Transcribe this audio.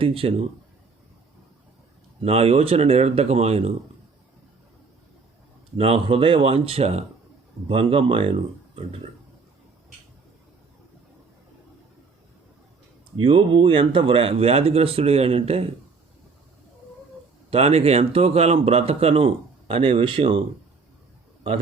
గతించెను, నా యోచన నిరర్ధకమాయను, నా హృదయ వాంఛ భంగమాయను అంటున్నాడు. యోబు ఎంత వ్యాధిగ్రస్తుడయ్యాడంటే తానిక ఎంతో కాలం బ్రతకను అనే విషయం.